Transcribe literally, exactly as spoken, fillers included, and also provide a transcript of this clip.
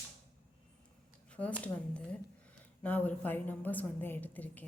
First வந்து நான் ஒரு ஃபைவ் நம்பர்ஸ் வந்து எடுத்திருக்கேன்.